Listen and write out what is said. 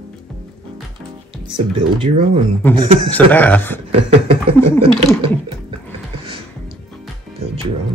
It's a build your own. It's a bath. Build your own.